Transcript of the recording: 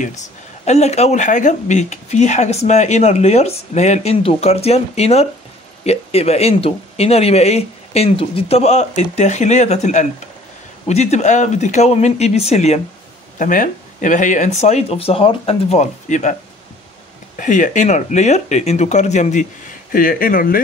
قال لك أول حاجة في حاجة اسمها inner layers اللي هي ال endocardium. inner يبقى endo، inner يبقى إيه؟ endo. دي الطبقة الداخلية بتاعت القلب، ودي بتبقى بتتكون من epithelium، تمام؟ يبقى هي inside of the heart and valve. يبقى هي inner layer، ال endocardium دي هي inner layer.